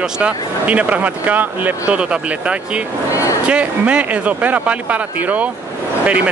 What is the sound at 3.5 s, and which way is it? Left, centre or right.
Speech, centre.